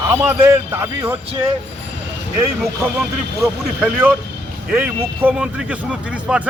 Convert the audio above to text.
আমাদের দাবি হচ্ছে এই মুখ্যমন্ত্রী পুরোপুরি ফেলিওর। এই মুখ্যমন্ত্রীকে শুধু 30%